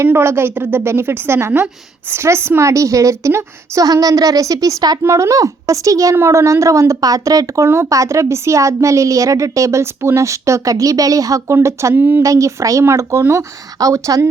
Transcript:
End ಒಳಗೆ ಇದ್ರದ್ದು benefits ನಾನು ಸ್ಟ್ರೆಸ್ ಮಾಡಿ ಹೇಳಿರ್ತೀನಿ. ಸೊ ಹಂಗಂದ್ರೆ ರೆಸಿಪಿ ಸ್ಟಾರ್ಟ್ ಮಾಡೋನು. ಫಸ್ಟಿಗೆ ಏನು ಮಾಡೋಣ ಅಂದ್ರೆ ಒಂದು ಪಾತ್ರೆ ಇಟ್ಕೊಂಡು, ಪಾತ್ರೆ ಬಿಸಿ ಆದಮೇಲೆ ಇಲ್ಲಿ 2 ಟೇಬಲ್ ಸ್ಪೂನಷ್ಟು ಕಡ್ಲಿಬೇಳೆ ಹಾಕ್ಕೊಂಡು ಚಂದಂಗಿ ಫ್ರೈ ಮಾಡ್ಕೊಂಡು ಅವು ಚಂದ.